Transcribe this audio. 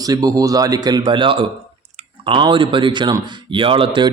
യുസിബുഹു ദാലിക്കൽ ബലാ, ആ ഒരു പരീക്ഷണം ഇയാളെ തേടി.